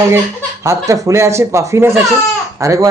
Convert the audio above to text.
সঙ্গে হাতটা ফুলে আছে, পাফিনেস আছে। আরেকবার।